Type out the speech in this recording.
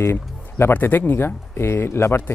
La parte técnica, la parte